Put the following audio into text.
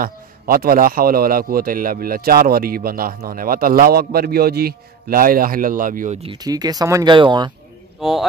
वत वला हौला वला कुव्वता इल्ला बिल्लाह चार बारी बंदा आखना होना। वत अल्लाहु अकबर भी हो जी, ला इलाहा इल्लल्लाह भी हो जी, ठीक है, समझ गए हो। तो।